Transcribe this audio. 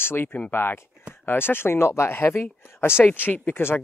Sleeping bag. It's actually not that heavy. I say cheap because I